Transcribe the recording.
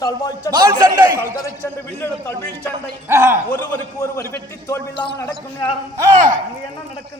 வாள் சண்டை. கதை சண்டை, வில்லெடுத்தால் வீழ் சண்டை. ஒருவருக்கு ஒருவர் வெற்றி தோல்வி இல்லாமல் நடக்கும் நேரம். அங்க என்ன நடக்கும்?